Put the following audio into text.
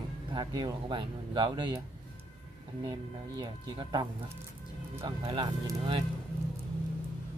Tha kêu rồi các bạn, mình gỡ đi. Anh em bây giờ chỉ có trồng thôi, chứ không cần phải làm gì nữa em.